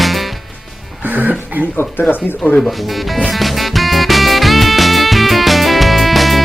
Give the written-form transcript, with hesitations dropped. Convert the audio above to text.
Od teraz nic o rybach nie mówimy.